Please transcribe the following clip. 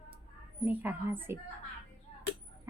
นี่ค่ะ50